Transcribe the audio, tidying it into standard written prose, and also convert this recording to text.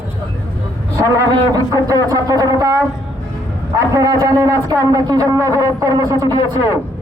সংগ্রামী বিক্ষুব্ধ ছাত্র জনতা, আপনারা জানেন আজকে আমরা কি জন্য অবরোধ কর্মসূচি দিয়েছি।